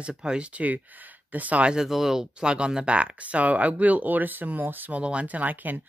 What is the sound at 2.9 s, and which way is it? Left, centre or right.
Speech, right.